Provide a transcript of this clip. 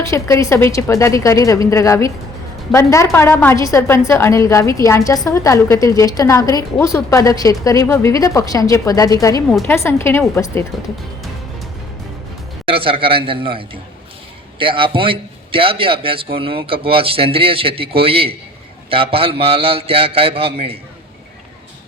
शेतकरी सभेचे पदाधिकारी रवींद्र गावित, बंधारपाडा माजी सरपंच अनिल गावित यांच्यासह तालुक्यातील ज्येष्ठ नागरिक, ऊस उत्पादक शेतकरी व विविध पक्षांचे पदाधिकारी मोठ्या संख्येने उपस्थित होते. केंद्र सरकारान दिल्लो आहे ती ते आपण त्या बी अभ्यास करून का बुवा सेंद्रिय शेती कोई त्या पाहाल मालाल त्या काय भाव मिळे.